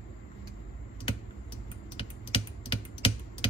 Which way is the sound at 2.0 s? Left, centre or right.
Centre.